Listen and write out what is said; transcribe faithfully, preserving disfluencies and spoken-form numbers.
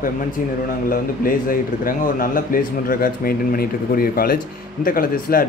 MNC நிறுவனங்களில் வந்து place ஆகிட்டு இருக்காங்க. ஒரு நல்ல placement records maintain பண்ணிட்டு இருக்கக்கூடிய காலேஜ். இந்த காலேஜஸில்.